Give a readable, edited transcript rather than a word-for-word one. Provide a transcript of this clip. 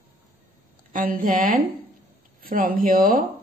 And then from here